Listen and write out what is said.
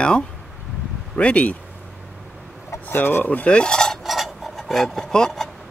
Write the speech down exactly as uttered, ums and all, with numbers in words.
Now ready. So what we'll do, grab the pot.